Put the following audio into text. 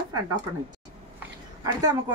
Front open nightie. അടുത്ത നമുക്ക്.